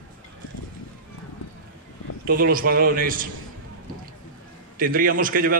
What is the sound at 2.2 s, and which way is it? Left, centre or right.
A man's voice, right.